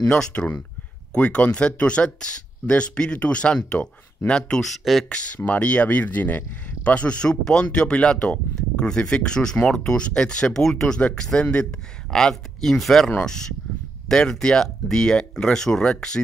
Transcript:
nostrum, qui conceptus est de Spiritu Sancto, natus ex Maria Virgine, passus sub Pontio Pilato, crucifixus, mortuus et sepultus, descendit ad infernos, tertia die resurrexit.